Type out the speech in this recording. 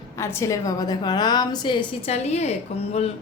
আর ছেলের বাবা দেখো আরামসে এসি চালিয়ে কম্বল।